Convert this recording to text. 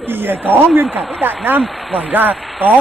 Thì có nguyên cả cái Đại Nam, ngoài ra có.